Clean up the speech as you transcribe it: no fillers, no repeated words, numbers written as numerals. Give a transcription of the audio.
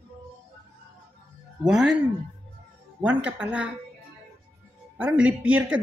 One. One ka pala. Parang leap year ka.